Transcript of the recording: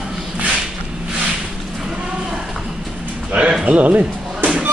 Dale, dale.